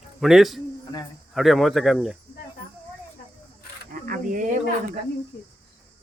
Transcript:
முனீஷ், அப்படியே முகத்தை காமிங்க. அப்படியே போதுங்க.